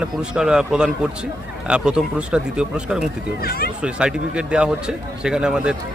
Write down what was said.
পুরস্কার প্রদান করছি, প্রথম পুরস্কার, দ্বিতীয় পুরস্কার এবং তৃতীয় পুরস্কার। সার্টিফিকেট দেওয়া হচ্ছে। সেখানে আমাদের।